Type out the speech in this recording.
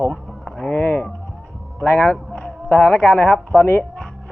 ผมนี่ รายงานสถานการณ์หน่อยครับ ตอนนี้